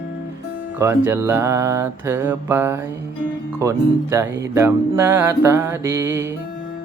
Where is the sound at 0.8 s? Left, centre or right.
Centre.